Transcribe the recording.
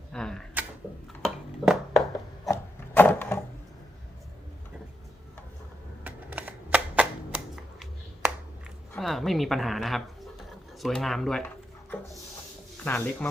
ไม่มีปัญหานะครับ สวยงามด้วย ขนาดเล็ก